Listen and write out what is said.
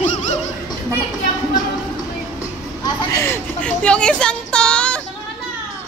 Yung isang to!